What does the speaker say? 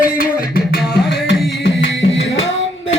உனக்கு தானடி.